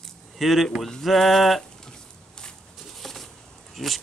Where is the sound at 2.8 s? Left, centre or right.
Centre.